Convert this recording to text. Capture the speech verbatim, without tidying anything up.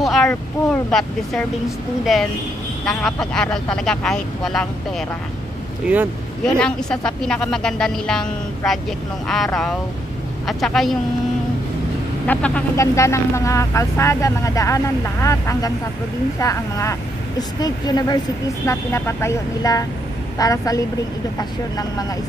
Are poor but deserving student, nakakapag-aral talaga kahit walang pera. Ayun. Yun ang isa sa pinakamaganda nilang project nung araw. At saka yung napakaganda ng mga kalsada, mga daanan, lahat hanggang sa probinsya, ang mga state universities na pinapatayo nila para sa libreng edukasyon ng mga.